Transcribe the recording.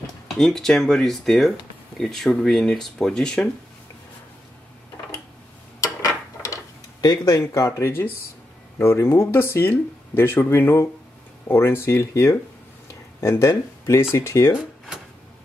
Ink chamber is there, it should be in its position. Take the ink cartridges. Now remove the seal, there should be no orange seal here, and then place it here.